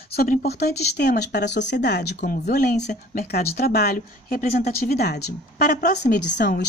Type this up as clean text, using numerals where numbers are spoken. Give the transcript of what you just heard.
sobre importantes temas para a sociedade, como violência, mercado de trabalho, representatividade. Para a próxima edição,